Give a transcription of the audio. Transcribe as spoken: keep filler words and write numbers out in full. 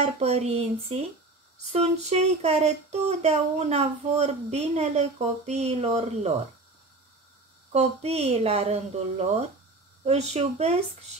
Părinții sunt cei care totdeauna vor binele copiilor lor. Copiii, la rândul lor, își iubesc și